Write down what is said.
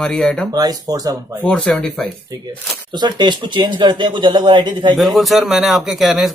हमारी item. Price 475। 475। ठीक है, तो सर टेस्ट को चेंज करते हैं, कुछ अलग वैरायटी दिखाई। बिल्कुल सर, मैंने आपके कहने।